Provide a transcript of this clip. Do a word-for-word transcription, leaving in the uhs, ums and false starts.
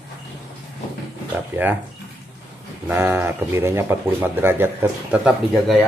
Tetap ya. Nah, kemiringannya empat puluh lima derajat, tetap dijaga ya.